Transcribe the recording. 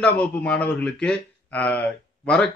வகுப்பு மாணவர்களுக்கு வர.